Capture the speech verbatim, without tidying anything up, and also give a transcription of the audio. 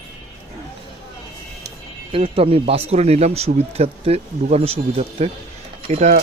এটা একটু আমি বাস করে নিলাম সুবিধার্থে, ঢুকানোর সুবিধার্থে। এটা।